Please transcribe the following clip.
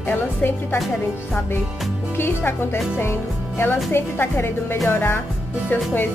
Ela sempre está querendo saber o que está acontecendo, ela sempre está querendo melhorar os seus conhecimentos.